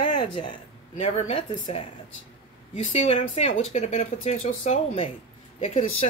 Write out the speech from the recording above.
Sag at. Never met the Sag. You see what I'm saying? Which could have been a potential soulmate that could have shut